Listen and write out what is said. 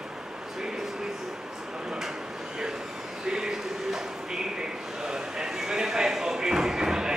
So yes, please. Yes. So you listed these 15 things, and even if I incorporate these in my life.